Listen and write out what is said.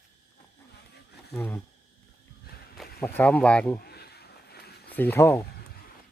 มะขามหวาน สีทอง